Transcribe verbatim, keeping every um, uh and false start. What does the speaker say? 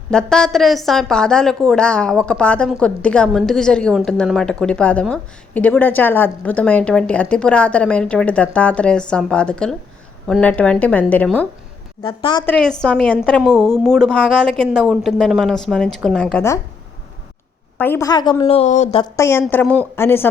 దత్తాత్రేయ స్వామి పాదాలు కూడా ఒక పాదం కొద్దిగా ముందుకు జరిగి ఉంటుందన్నమాట, కుడి పాదము. ఇది కూడా చాలా అద్భుతమైనటువంటి అతి పురాతనమైనటువంటి దత్తాత్రేయ స్వామి పాదుకలు ఉన్నటువంటి మందిరము. దత్తాత్రేయ స్వామి యంత్రము మూడు భాగాల కింద ఉంటుందని మనం స్మరించుకున్నాం కదా. పై భాగంలో దత్త యంత్రము అని.